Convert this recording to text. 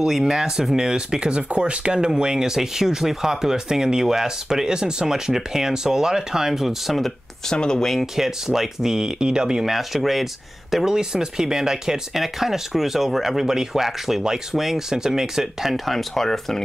Massive news because of course Gundam Wing is a hugely popular thing in the US, but it isn't so much in Japan, so a lot of times with some of the Wing kits, like the EW Master Grades, they release them as P-Bandai kits, and it kind of screws over everybody who actually likes Wing, since it makes it 10 times harder for them to